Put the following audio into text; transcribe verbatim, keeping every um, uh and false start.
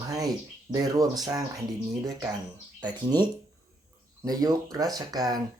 ให้ได้ร่วมสร้างแผ่นดินนี้ด้วยกัน แต่ทีนี้ ในยุครัชกาล